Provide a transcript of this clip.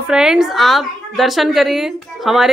Friends, आप दर्शन करिए हमारे।